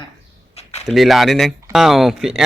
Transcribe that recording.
จะลีลานิดนึงอ้าวพี่